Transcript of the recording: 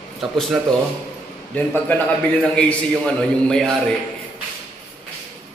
Tapos na to. Then pagka nakabili ng AC yung ano, yung may-ari,